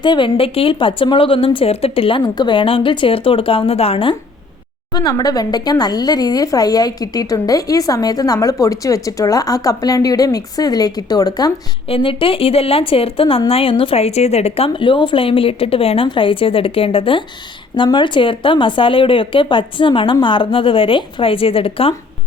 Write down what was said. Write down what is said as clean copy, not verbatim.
വെണ്ടയ്ക്കയിൽ പച്ചമുളകൊന്നും ചേർത്തിട്ടില്ല, നിങ്ങൾക്ക് വേണമെങ്കിൽ ചേർത്ത് കൊടുക്കാവുന്നതാണ്. ഇപ്പോൾ നമ്മുടെ വെണ്ടയ്ക്ക നല്ല രീതിയിൽ ഫ്രൈ ആയി കിട്ടിയിട്ടുണ്ട്. ഈ സമയത്ത് നമ്മൾ പൊടിച്ചു വെച്ചിട്ടുള്ള ആ കപ്പലണ്ടിയുടെ മിക്സ് ഇതിലേക്ക് ഇട്ട് കൊടുക്കാം. എന്നിട്ട് ഇതെല്ലാം ചേർത്ത് നന്നായി ഒന്ന് ഫ്രൈ ചെയ്തെടുക്കാം. ലോ ഫ്ലെയിമിലിട്ടിട്ട് വേണം ഫ്രൈ ചെയ്തെടുക്കേണ്ടത്. നമ്മൾ ചേർത്ത മസാലയുടെയൊക്കെ പച്ച മണം മാറുന്നത് വരെ ഫ്രൈ ചെയ്തെടുക്കാം.